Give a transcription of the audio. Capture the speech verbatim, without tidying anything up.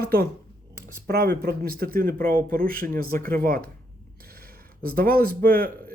Варто справи про адміністративне правопорушення закривати? Здавалось би,